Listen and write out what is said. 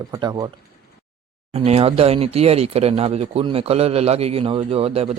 ફટાફટ. અને અદા એની તૈયારી કરે ને આ બધું કુંડમાં કલર લાગી ગયું ને હવે જો અદા બધા.